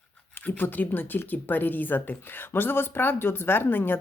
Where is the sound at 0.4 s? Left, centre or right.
Left.